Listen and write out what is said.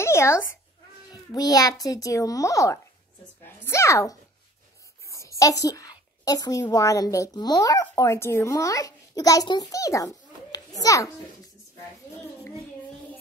Videos, we have to do more. So, if we want to make more or do more, you guys can see them. So,